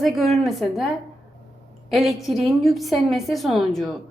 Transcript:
Görülmese de elektriğin yükselmesi sonucu.